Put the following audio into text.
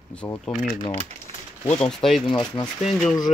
Золото-медного. Вот он стоит у нас на стенде уже.